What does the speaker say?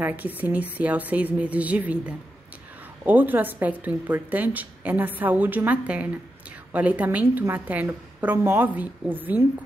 Que se inicia aos 6 meses de vida. Outro aspecto importante é na saúde materna. O aleitamento materno promove o vínculo.